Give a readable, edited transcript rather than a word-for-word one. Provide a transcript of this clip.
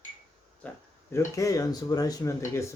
자, 이렇게 연습을 하시면 되겠습니다.